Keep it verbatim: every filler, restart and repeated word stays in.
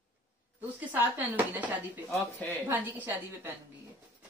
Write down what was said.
तो उसके साथ पहनूंगी ना शादी पे। ओके। भांजी की शादी पे पहनूंगी ये।